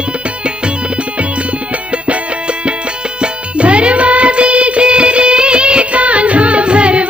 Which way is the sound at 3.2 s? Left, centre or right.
Right.